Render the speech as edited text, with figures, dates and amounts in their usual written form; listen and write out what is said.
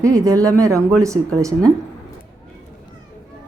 இது எல்லாமே rangoli silk collection.